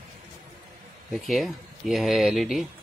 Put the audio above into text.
देखिए ये है LED।